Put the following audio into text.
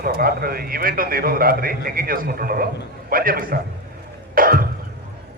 రాత్రి ఈవెంట్ ఉంది ఈరోజు రాత్రి, చెకింగ్ చేసుకుంటున్నారు, బంద్ చేపిస్తారు.